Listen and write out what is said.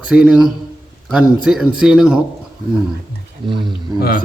41 อัน 4 อัน 416 เออ